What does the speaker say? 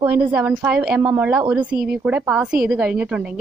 0.75 mm ഉള്ള ഒരു CV കൂടെ പാസ് ചെയ്ത് കഴിഞ്ഞിട്ടുണ്ടെങ്കിൽ.